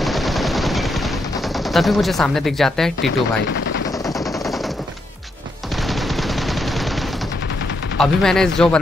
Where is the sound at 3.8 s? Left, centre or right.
Centre.